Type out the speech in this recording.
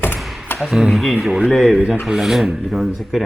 사실은 이게 이제 원래 외장 컬러는 이런 색깔이.